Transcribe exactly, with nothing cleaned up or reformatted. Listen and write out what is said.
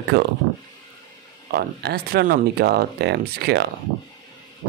Ago on astronomical time scale.